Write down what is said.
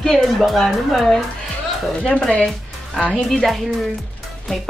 Again, baka naman. So, syempre, hindi dahil may